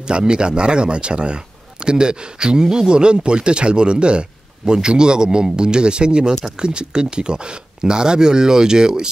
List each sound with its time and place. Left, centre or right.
0.1 s speech: right